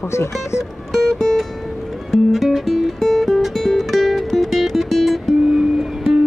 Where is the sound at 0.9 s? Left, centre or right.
Centre.